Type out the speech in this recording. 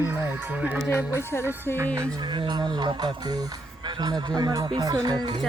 যে বসে রয়েছি। আমার পিছনে।